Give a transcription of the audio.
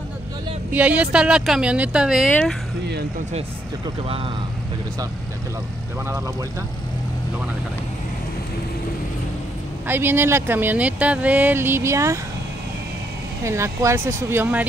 Y ahí está la camioneta de él. Sí, entonces yo creo que va a regresar de aquel lado. Le van a dar la vuelta y lo van a dejar ahí. Ahí viene la camioneta de Livia, en la cual se subió María.